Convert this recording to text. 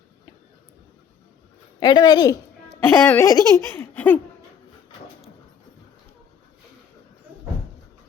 എവിടെ വരി വരി.